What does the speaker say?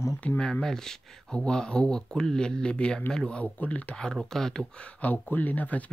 ممكن ما يعملش. هو كل اللي بيعمله أو كل تحركاته أو كل نفس.